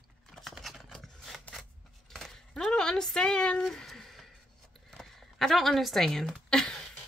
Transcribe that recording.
And I don't understand. I don't understand.